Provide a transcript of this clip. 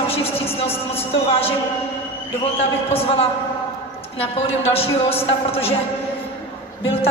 Vaši vstřícnost, moc si to vážím. Dovolte, abych pozvala na pódium dalšího hosta, protože byl tady.